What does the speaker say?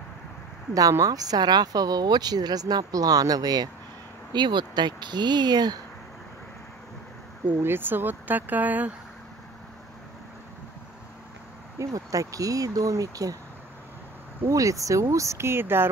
Дома в Сарафово очень разноплановые. И вот такие. Улица вот такая. И вот такие домики. Улицы узкие, дороги.